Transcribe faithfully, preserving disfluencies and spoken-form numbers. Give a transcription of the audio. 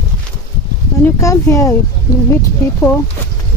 When you come here, you meet people.